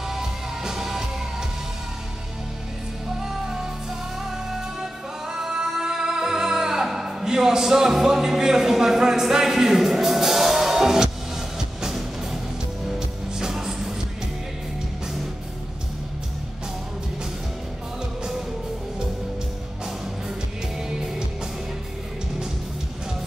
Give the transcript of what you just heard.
You are so fucking beautiful, my friends. Thank you. Just a dream. Are we hollow underneath?